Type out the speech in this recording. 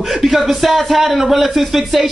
Because besides hiding the relatives' fixation.